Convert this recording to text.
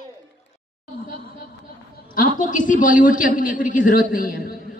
आपको किसी बॉलीवुड की अभिनेत्री की जरूरत नहीं है।